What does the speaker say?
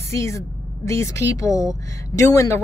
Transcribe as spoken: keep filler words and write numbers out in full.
Sees these people doing the